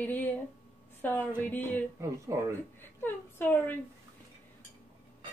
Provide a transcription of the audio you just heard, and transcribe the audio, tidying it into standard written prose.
Dear. Sorry, dear. I'm sorry. I'm sorry.